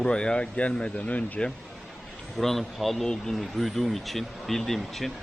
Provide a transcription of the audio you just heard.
Buraya gelmeden önce buranın pahalı olduğunu duyduğum için, bildiğim için.